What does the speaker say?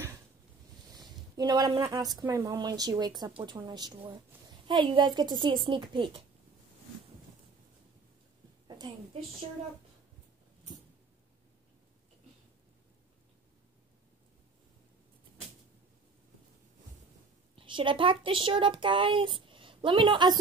You know what? I'm going to ask my mom when she wakes up which one I should wear. Hey, you guys get to see a sneak peek. I have to hang this shirt up. Should I pack this shirt up, guys? Let me know as